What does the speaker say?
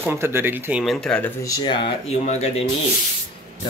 O computador ele tem uma entrada VGA e uma HDMI.